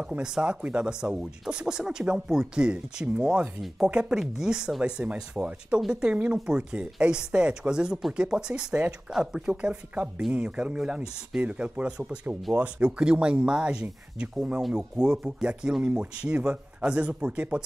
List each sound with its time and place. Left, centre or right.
0.0 s speech: centre